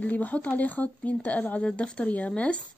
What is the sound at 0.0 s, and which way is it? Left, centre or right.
A woman's voice, left.